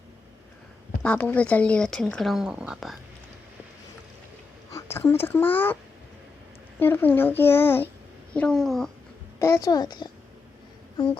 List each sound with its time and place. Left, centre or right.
1.0 s speech: centre
4.7 s a child's voice: centre
6.7 s a child's voice: centre
9.4 s a child's voice: centre